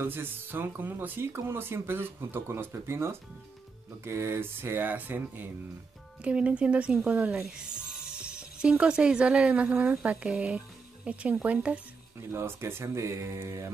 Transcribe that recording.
Entonces son como unos, sí, como unos 100 pesos junto con los pepinos, lo que se hacen en... Que vienen siendo $5. 5 o $6 más o menos para que echen cuentas. Y los que sean de